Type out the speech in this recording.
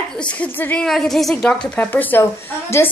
Considering like it tastes like Dr. Pepper, so just.